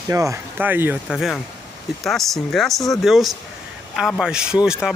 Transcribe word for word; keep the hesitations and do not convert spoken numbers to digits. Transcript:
E ó, tá aí, ó, tá vendo? E tá assim, graças a Deus, abaixou, está.